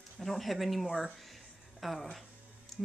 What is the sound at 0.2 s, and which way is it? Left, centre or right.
Speech, centre.